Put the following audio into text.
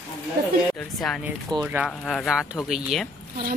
उधर से आने को रात हो गई है।